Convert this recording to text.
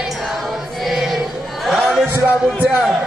Nanu nshila muntiya.